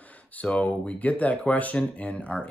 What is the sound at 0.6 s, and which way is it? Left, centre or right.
Speech, left.